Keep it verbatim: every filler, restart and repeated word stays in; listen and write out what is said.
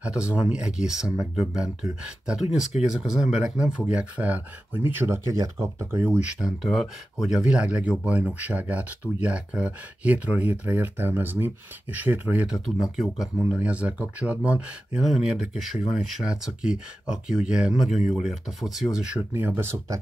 Hát az valami egészen megdöbbentő. Tehát úgy néz ki, hogy ezek az emberek nem fogják fel, hogy micsoda kegyet kaptak a jóistentől, hogy a világ legjobb bajnokságát tudják hétről hétre értelmezni, és hétről hétre tudnak jókat mondani ezzel kapcsolatban. Ugye nagyon érdekes, hogy van egy srác, aki, aki ugye nagyon jól ért a focihoz, és őt néha beszokták.